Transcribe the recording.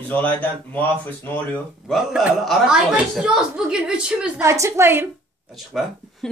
Biz olaydan muafız, ne oluyor? Vallahi la Arap Ayva oluyor sen. yiyoruz bugün üçümüz de. Açıklayın. Açıkla.